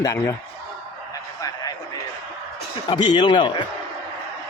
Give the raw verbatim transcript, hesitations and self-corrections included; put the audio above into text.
ดังอยู่ เอาพี่เอลงแล้ว